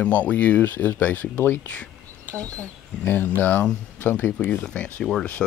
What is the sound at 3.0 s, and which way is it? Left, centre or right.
Speech, left.